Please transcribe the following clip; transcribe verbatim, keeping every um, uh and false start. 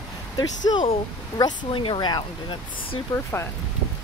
They're still rustling around and it's super fun.